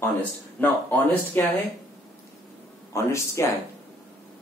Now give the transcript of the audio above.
Honest. Now honest क्या है? Honest क्या है?